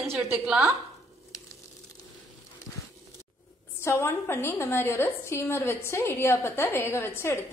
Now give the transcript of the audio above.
செஞ்சு விட்டுக்கலாம். Stove on பண்ணி இந்த மாதிரி ஒரு ஸ்டீமர் வச்சு இடியாப்பத்தை வேக வச்சு எடுத்து.